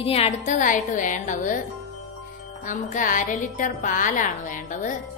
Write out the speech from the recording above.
ഇനി അടുത്തതായിട്ട് വേണ്ടത് നമുക്ക് 1/2 ലിറ്റർ പാലാണ് വേണ്ടത്.